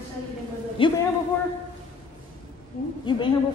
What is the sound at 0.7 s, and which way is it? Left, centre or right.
Speech, centre.